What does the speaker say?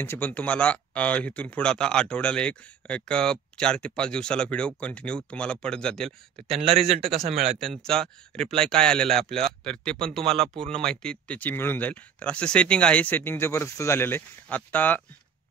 त्यांचे पण तुम्हाला इथून पुढं आता आठवड्याला एक एक 4 ते 5 दिवसाला व्हिडिओ कंटिन्यू तुम्हाला पडत जातील. तर त्यांना रिझल्ट कसा मिळाला, त्यांचा रिप्लाय काय आलेला आहे आपल्याला, तर ते पण तुम्हाला पूर्ण माहिती त्याची मिळून जाईल. तर असं सेटिंग आहे, सेटिंग जबरदस्त झालेलं आहे आत्ता.